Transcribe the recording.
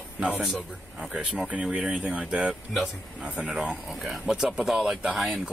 Nothing? I'm sober. Okay, smoke any weed or anything like that? Nothing. Nothing at all? Okay. What's up with all, like, the high-end